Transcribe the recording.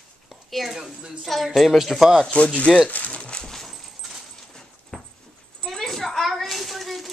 Here. You don't lose some of your Hey, Mr. Fox, what'd you get? Hey, Mr. Already for the.